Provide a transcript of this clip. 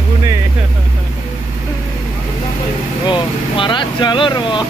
Bune. Oh, Maraja lur.